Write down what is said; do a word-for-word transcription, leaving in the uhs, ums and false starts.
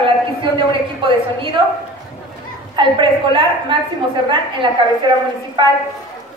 La adquisición de un equipo de sonido al preescolar Máximo Cerdán en la cabecera municipal.